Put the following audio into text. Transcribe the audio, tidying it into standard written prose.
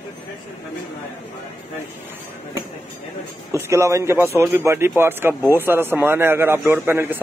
उसके अलावा इनके पास और भी बॉडी पार्ट्स का बहुत सारा सामान है। अगर आप डोर पैनल के साथ।